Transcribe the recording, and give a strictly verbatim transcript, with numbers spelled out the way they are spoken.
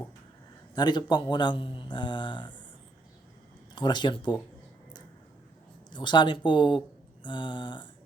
Narito po ang unang uh, orasyon po. Usalin po uh,